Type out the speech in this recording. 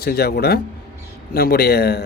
செஞ்சால் கூட நம்முடைய.